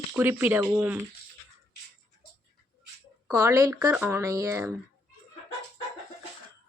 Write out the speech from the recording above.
குறிப்பிடவும். காலேல்கர் ஆணையம்.